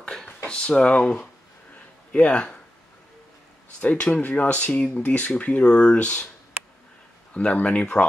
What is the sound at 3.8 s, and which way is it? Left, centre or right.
Speech, left.